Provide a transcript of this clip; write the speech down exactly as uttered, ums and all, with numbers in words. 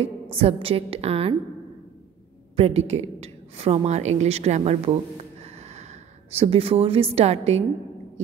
Subject and predicate from our English grammar book. So before we starting,